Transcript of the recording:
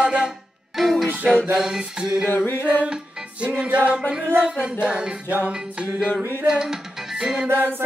We shall dance to the rhythm, sing and jump and we laugh and dance, jump to the rhythm, sing and dance.